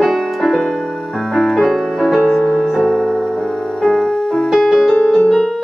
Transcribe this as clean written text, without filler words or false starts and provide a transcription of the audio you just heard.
(no speech)